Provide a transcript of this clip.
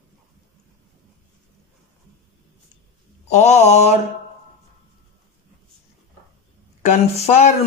Or confirm.